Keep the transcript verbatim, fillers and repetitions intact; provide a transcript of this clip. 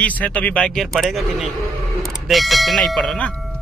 बीस है तभी बैक गियर पड़ेगा कि नहीं, देख सकते नहीं पड़ रहा ना।